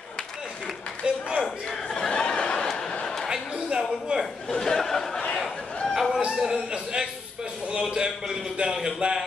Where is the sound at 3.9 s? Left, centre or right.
Centre.